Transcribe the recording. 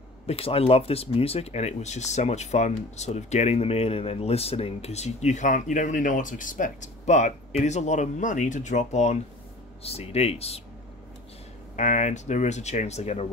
Because I love this music and it was just so much fun sort of getting them in and then listening, because you don't really know what to expect. But it is a lot of money to drop on CDs. And there is a chance they're going to